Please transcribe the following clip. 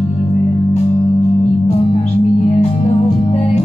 I pokaż mi jedną.